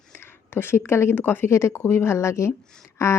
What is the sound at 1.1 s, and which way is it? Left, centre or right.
Speech, left.